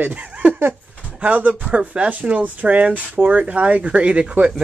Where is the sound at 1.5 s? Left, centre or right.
Centre.